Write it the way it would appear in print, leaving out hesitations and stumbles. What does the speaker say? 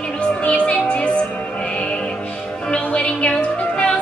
No sleeves in disarray. No wedding gowns with a thousand.